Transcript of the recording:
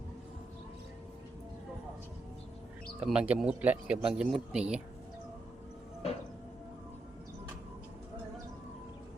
กำลังจะมุดและกำลังจะมุดหนี